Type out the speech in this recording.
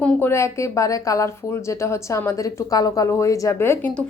করে একেবারে কালারফুল, যেটা হচ্ছে আমাদের একটু কালো কালো হয়ে যাবে, কিন্তু।